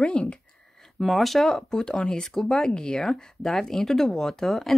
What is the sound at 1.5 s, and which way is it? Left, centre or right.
Speech, centre.